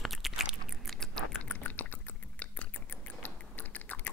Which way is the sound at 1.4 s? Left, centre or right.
Left.